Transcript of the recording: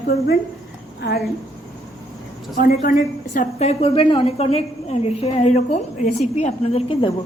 করবেন আর অনেক অনেক সাবস্ক্রাইব করবেন, অনেক অনেক এরকম রেসিপি আপনাদেরকে দেবো।